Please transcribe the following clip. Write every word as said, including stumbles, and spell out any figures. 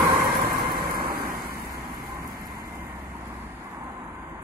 (no speech)